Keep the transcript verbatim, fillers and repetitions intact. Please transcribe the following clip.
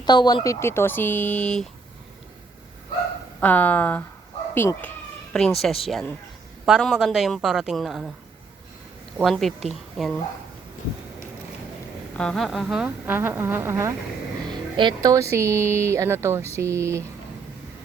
Ito, one fifty to, si ah Pink Princess yan. Parang maganda yung parating na ano. one fifty yan. Aha, aha, aha, aha, aha. Ito si ano to, si